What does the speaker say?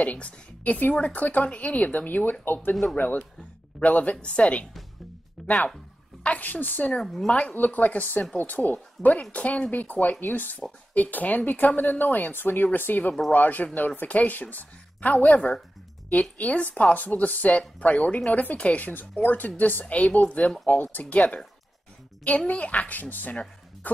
Settings. If you were to click on any of them, you would open the relevant setting. Now, ActionCenter might look like a simple tool, but it can be quite useful. It can become an annoyance when you receive a barrage of notifications. However, it is possible to set priority notifications or to disable them altogether. In the Action Center,